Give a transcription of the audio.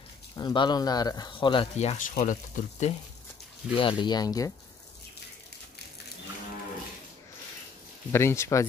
Balonlar holati yaxshi holatda turibdi. Deyarli yangi. Birinchi.